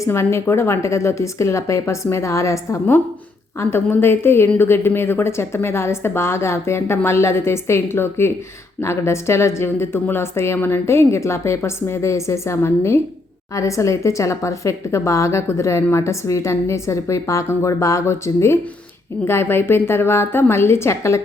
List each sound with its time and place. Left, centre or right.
0.0 s a woman's voice: left